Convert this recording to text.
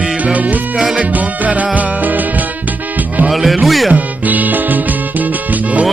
Si la busca, la encontrará. Aleluya.